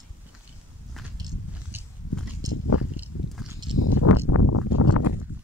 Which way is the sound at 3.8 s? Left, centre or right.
Left.